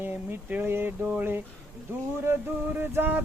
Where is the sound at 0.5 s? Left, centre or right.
Right.